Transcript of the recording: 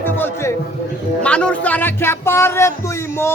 বলছে মানুষ তারা খেপারে তুই।